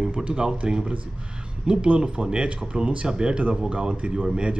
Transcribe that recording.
Em Portugal, trem no Brasil. No plano fonético, a pronúncia aberta da vogal anterior média.